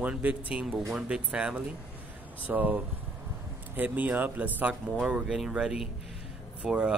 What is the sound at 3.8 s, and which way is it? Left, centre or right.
Speech, right.